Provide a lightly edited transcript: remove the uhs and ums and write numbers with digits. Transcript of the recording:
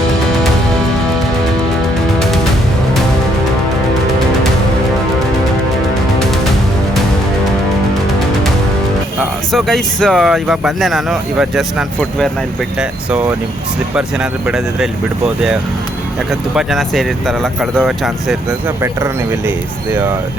So guys, ಇವಾಗ ಬಂದೆ ನಾನು. ಇವಾಗ ಜಸ್ಟ್ ನಾನು ಫುಟ್ವೇರ್ನ ಇಲ್ಲಿ ಬಿಟ್ಟೆ. ಸೊ ನಿಮ್ಮ ಸ್ಲಿಪ್ಪರ್ಸ್ ಏನಾದರೂ ಬಿಡೋದಿದ್ರೆ ಇಲ್ಲಿ ಬಿಡ್ಬೋದು. ಯಾಕಂದ್ರೆ ತುಂಬ ಜನ ಸೇರಿರ್ತಾರಲ್ಲ, ಕಳೆದೋಗೋ ಚಾನ್ಸ್ ಇರ್ತದೆ. ಸೊ ಬೆಟರ್ ನೀವು ಇಲ್ಲಿ.